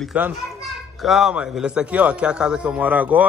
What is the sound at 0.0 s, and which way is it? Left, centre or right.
A man's voice, centre.